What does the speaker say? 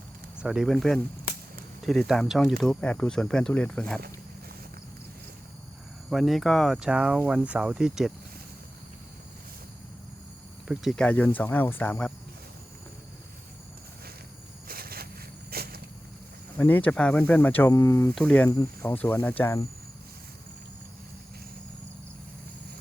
สวัสดีเพื่อนๆ ที่ติดตามช่อง YouTube แอบดูสวนเพื่อนทุเรียนฝึกหัด วันนี้ก็เช้าวันเสาร์ที่ 7 พฤศจิกายน 2563 ครับ วันนี้จะพาเพื่อนๆมาชมทุเรียนของสวนอาจารย์